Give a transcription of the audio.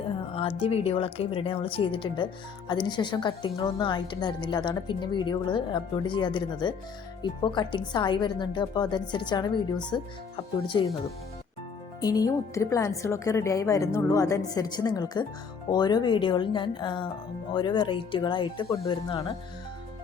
ആദ്യ വീഡിയോകളൊക്കെ ഇവരുടെ നമ്മൾ ചെയ്തിട്ടുണ്ട്. അതിനുശേഷം കട്ടിങ്ങുകളൊന്നും ആയിട്ടുണ്ടായിരുന്നില്ല. അതാണ് പിന്നെ വീഡിയോകൾ അപ്ലോഡ് ചെയ്യാതിരുന്നത്. ഇപ്പോൾ കട്ടിങ്സ് ആയി വരുന്നുണ്ട്. അപ്പോൾ അതനുസരിച്ചാണ് വീഡിയോസ് അപ്ലോഡ് ചെയ്യുന്നത്. ഇനിയും ഒത്തിരി പ്ലാന്റ്സുകളൊക്കെ റെഡിയായി വരുന്നുള്ളൂ. അതനുസരിച്ച് നിങ്ങൾക്ക് ഓരോ വീഡിയോകളും ഞാൻ ഓരോ വെറൈറ്റികളായിട്ട് കൊണ്ടുവരുന്നതാണ്.